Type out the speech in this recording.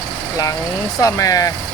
หลังซ่อมแอร์